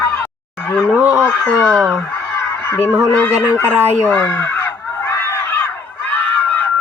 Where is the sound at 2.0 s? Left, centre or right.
Left.